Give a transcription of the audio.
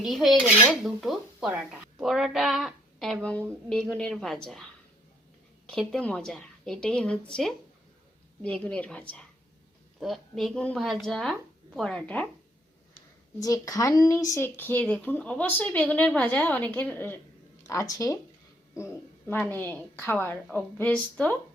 Ready হয়ে গেল দুটো পরোটা। পরোটা এবং বেগুনের ভাজা খেতে মজা, এটাই হচ্ছে বেগুনের ভাজা। তো বেগুন ভাজা পরোটা যে খাননি সে খেয়ে দেখুন। অবশ্যই বেগুনের ভাজা অনেকের আছে, মানে খাওয়ার অভ্যস্ত।